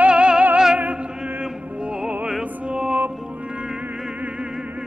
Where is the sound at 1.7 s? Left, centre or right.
Right.